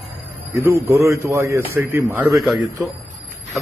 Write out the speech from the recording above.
ಇದು ಗೌರವಯುತವಾಗಿ SIT ಮಾಡಬೇಕಾಗಿತ್ತು.